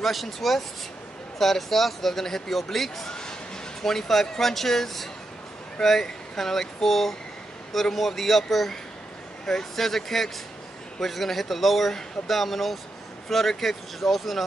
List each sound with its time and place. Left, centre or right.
0.0 s speech: centre
3.1 s a sound: centre
3.8 s speech: centre